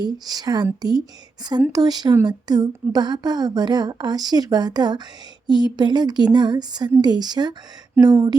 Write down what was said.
ಶಾಂತಿ, ಸಂತೋಷ ಮತ್ತು ಬಾಬಾ ಅವರ ಆಶೀರ್ವಾದ. ಈ ಬೆಳಗ್ಗಿನ ಸಂದೇಶ ನೋಡಿ.